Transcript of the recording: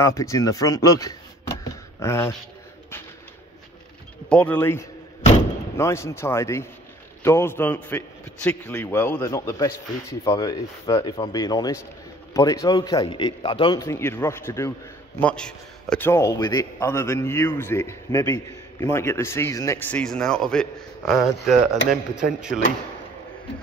Carpets in the front, look. Bodily, nice and tidy. Doors don't fit particularly well. They're not the best fit, if I'm being honest, but it's okay. I don't think you'd rush to do much at all with it other than use it. Maybe you might get the next season out of it, and then potentially.